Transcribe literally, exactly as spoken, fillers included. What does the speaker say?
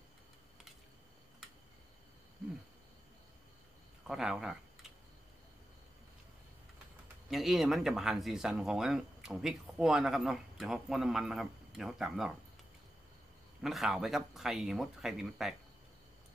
เขาถ่ายเขาถ่าย อย่างอี้เนี่ยมันจะมาหั่นสีสันของของพริกขั่วนะครับเนาะเดี๋ยวเขาคั่วน้ำมันนะครับเดี๋ยวเขาตามเนาะ มันขาวไปกับไข่มดไข่ที่มันแตก